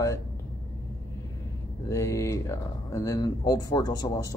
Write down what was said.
And then Old Forge also lost to